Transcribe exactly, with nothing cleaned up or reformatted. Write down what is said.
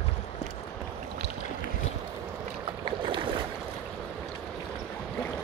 (no speech)